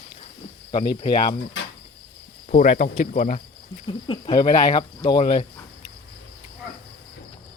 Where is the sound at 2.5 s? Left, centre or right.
Left.